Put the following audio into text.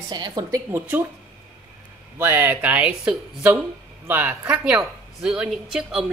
Sẽ phân tích một chút về cái sự giống và khác nhau giữa những chiếc âm.